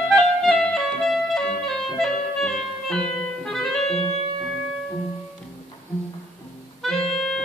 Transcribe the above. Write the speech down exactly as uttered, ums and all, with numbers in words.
(no speech)